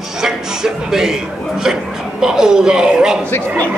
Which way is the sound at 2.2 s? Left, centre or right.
Centre.